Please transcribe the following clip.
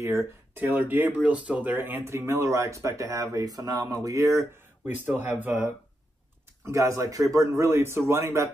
Year. Taylor Gabriel's still there. Anthony Miller, I expect to have a phenomenal year. We still have guys like Trey Burton. Really, it's the running back.